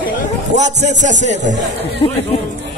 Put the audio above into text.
460.